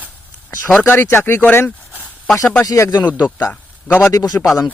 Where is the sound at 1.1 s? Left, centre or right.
Left.